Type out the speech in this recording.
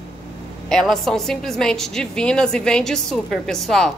Elas são simplesmente divinas e vende super, pessoal.